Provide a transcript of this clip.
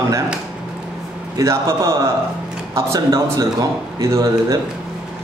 வாங்கினேன். இது அப்பப்போ அப்ஸ் அண்ட் டவுன்ஸில் இருக்கும். இது ஒரு இது.